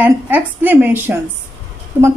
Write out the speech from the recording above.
And exclamations. তোমাকে।